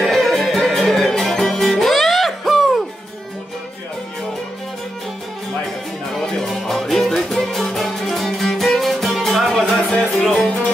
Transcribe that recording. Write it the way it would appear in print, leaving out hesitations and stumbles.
Majka sina rodila. Isto, isto. Samo za sestru.